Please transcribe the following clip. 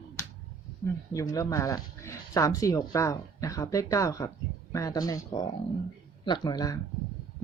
ยุงเริ่มมาละ3 4 6 9นะครับ เลข9ครับ มาตำแหน่งของหลักหน่วยล่าง